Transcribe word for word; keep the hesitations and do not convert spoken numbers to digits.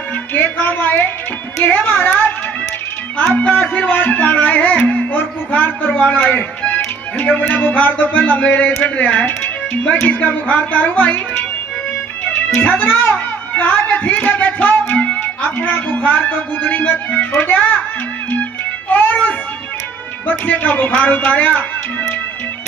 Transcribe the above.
के काम आए? कि हे महाराज, आपका आशीर्वाद पाण आए हैं और बुखार तुरवाण आए हैं। इनने बोला, बुखार तो पहला मेरे ही चढ़ रहा है, मैं किसका बुखार तारूं भाई? सजनों, कहा कि ठीक है बैठो, अपना बुखार तो गुदड़ी में छोड़ा और उस बच्चे का बुखार उतारा।